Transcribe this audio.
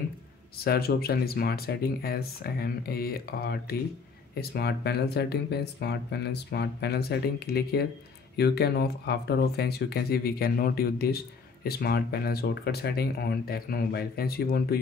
Search option is smart setting, SMART, smart panel setting, smart panel setting, click here. You can off. After off, friends, you can see we cannot use this smart panel shortcut setting on Tecno mobile. Friends, you want to